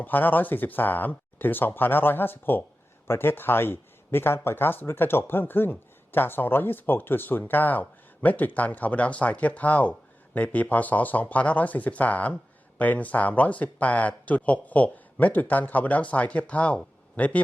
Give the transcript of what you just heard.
2543 ถึง 2556 ประเทศไทยมีการปล่อยก๊าซเรือนกระจกเพิ่มขึ้นจาก 226.09 เมตริกตันคาร์บอนไดออกไซด์เทียบเท่า ในปีพ.ศ. 2543 เป็น 318.66 เมตริกตันคาร์บอนไดออกไซด์เทียบเท่า ในปี